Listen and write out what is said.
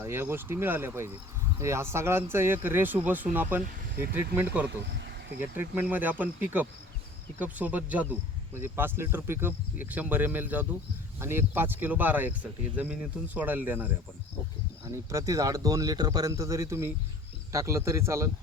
या गोष्टी मिळाल्या पाहिजे. म्हणजे ह्या सगळ्यांचं एक रेशू बसून आपण ही ट्रीटमेंट करतो. तर या ट्रीटमेंटमध्ये आपण पिकअपसोबत जादू, म्हणजे 5 लिटर पिकअप, एक 100 ml जादू आणि एक 5 किलो 1261 हे जमिनीतून सोडायला देणार आहे आपण. आणि प्रति झाड 2 लिटरपर्यंत जरी तुम्ही टाकलं तरी चालेल.